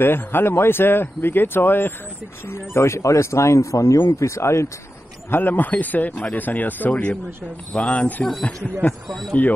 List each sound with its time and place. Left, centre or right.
0.0 s speech: left
5.3 s speech: left